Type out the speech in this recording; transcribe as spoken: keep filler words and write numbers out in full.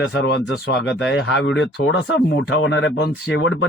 सर्वांचं स्वागत आहे. हा व्हिडिओ थोडासा मोठा होणार आहे, पण शेवटपर्यंत.